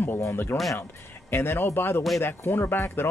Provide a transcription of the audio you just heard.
On the ground. And then, oh, by the way, that cornerback that